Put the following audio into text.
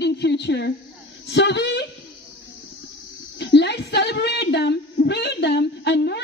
Future. So let's celebrate them, read them, and more.